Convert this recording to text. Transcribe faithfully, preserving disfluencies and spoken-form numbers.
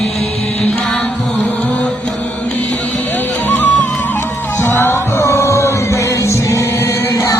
সকল দেশে।